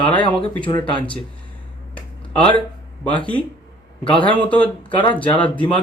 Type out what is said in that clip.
তারাই আমাকে পিছনে টানছে। আর বাকি গাধার মতো কারা, যারা দিমাগ।